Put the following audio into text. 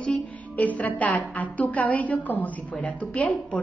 Es tratar a tu cabello como si fuera tu piel.